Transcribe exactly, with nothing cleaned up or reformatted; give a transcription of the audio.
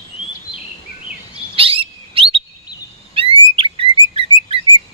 (no speech)